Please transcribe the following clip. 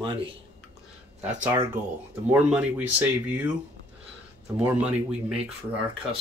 Money. That's our goal. The more money we save you, the more money we make for our customers.